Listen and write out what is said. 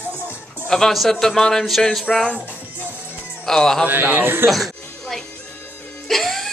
Have I said that my name's James Brown? Oh, I have now. Like.